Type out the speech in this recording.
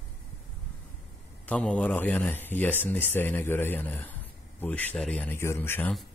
Tam olaraq yəni yiyəsinin istəyinə görə yəni bu işləri yəni görmüşəm.